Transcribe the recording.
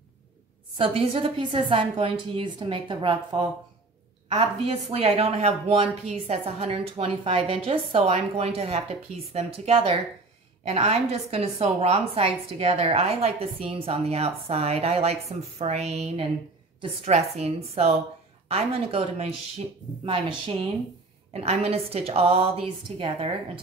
So these are the pieces I'm going to use to make the ruffle. Obviously, I don't have one piece that's 125 inches, so I'm going to have to piece them together. And I'm just going to sew wrong sides together. I like the seams on the outside. I like some fraying and distressing. So I'm going to go to my machine and I'm going to stitch all these together.